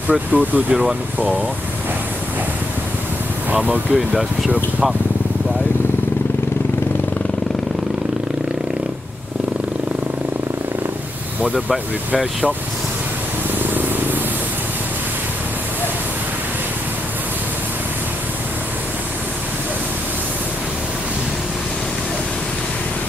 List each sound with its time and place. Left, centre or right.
0.1 s speech: right
3.5 s speech: right
13.6 s purr: right